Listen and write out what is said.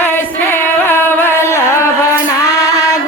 વૈષ્ણવ વલ્લભના.